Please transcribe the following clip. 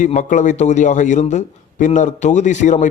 மக்களவைத் தொகுதியாக இருந்து பின்னர் தொகுதி சீரமைப்பு.